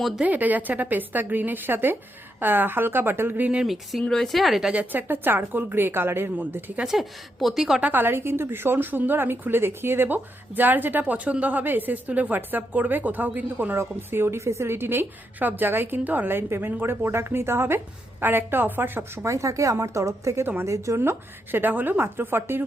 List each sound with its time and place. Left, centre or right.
0.3 s a woman's voice: right
4.0 s a woman's voice: centre
4.7 s a woman's voice: right
6.8 s a woman's voice: centre
7.8 s a woman's voice: right
13.7 s a woman's voice: right
19.2 s speech: right
21.5 s a woman's voice: right